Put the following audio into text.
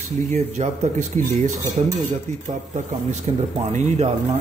इसलिए जब तक इसकी लेस ख़त्म नहीं हो जाती तब तक हम इसके अंदर पानी नहीं डालना।